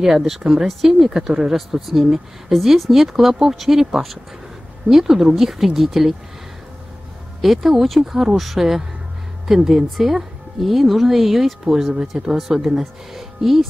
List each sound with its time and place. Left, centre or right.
0.0 s a woman's voice: centre
7.4 s a woman's voice: centre
12.1 s speech: centre
12.6 s speech: centre